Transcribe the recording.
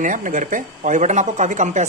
अपने घर पे। और ये बटन आपको काफ़ी कम पैसे।